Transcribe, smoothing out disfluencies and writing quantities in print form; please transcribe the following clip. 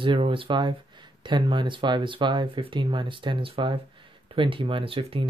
0 is 5, 10 minus 5 is 5, 15 minus 10 is 5, 20 minus 15